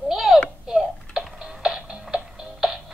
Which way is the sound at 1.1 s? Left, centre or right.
Centre.